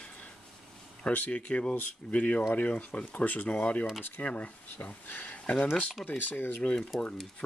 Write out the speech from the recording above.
RCA cables, video, audio, but of course there's no audio on this camera. So, and then this is what they say is really important.